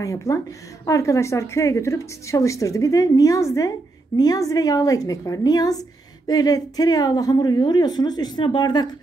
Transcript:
Yapılan arkadaşlar köye götürüp çalıştırdı. Bir de niyaz ve yağlı ekmek var. Niyaz böyle tereyağlı hamuru yoğuruyorsunuz. Üstüne bardak.